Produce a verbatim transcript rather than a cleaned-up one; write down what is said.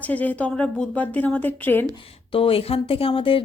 যেহেতু আমরা বুধবার দিন আমাদের ট্রেন, তো এখান থেকে আমাদের।